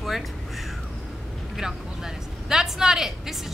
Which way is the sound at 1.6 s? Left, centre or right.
Centre.